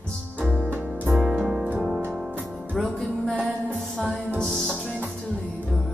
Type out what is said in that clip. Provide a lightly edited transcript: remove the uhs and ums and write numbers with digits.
A broken man finds strength to labor.